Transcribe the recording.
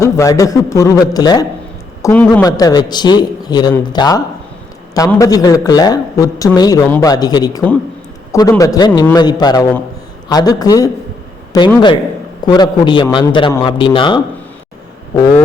வடுகு புருவத்தில் குங்குமத்தை வச்சு இருந்தால் தம்பதிகளுக்குள்ள ஒற்றுமை ரொம்ப அதிகரிக்கும், குடும்பத்தில் நிம்மதி பரவும். அதுக்கு பெண்கள் கூறக்கூடிய மந்திரம் அப்படின்னா,